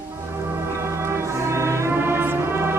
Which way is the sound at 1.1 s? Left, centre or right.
Right.